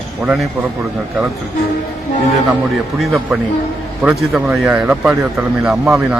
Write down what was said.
உடனே புறப்படுங்கள் களத்திற்கு. இது நம்முடைய புனித பணி. புரட்சி தமிழ் ஐயா எடப்பாடியார் தலைமையில் அம்மாவின்.